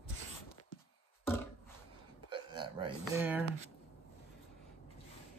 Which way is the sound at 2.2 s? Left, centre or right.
Centre.